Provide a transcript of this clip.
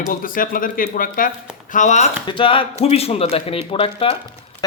বলতেছি আপনাদেরকে এই প্রোডাক্টটা খাওয়ার, এটা খুবই সুন্দর। দেখেন এই প্রোডাক্টটা।